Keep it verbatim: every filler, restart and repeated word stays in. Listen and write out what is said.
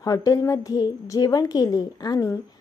हॉटेलमध्ये जेवण केले आणि.